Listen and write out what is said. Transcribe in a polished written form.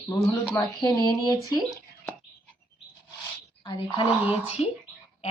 নুন হলুদ মাখিয়ে নিয়ে নিয়েছি। আর এখানে নিয়েছি।